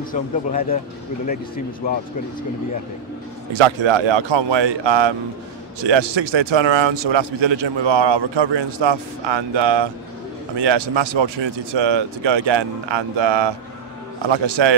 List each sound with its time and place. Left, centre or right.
0.1 s speech: centre
3.8 s a man's voice: right